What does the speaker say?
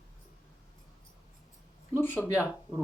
Ну, щоб я.